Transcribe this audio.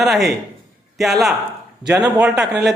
आहे त्याला, ज्यानं बॉल टाकलेला.